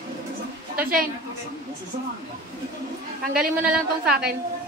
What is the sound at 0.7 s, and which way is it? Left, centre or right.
Speech, right.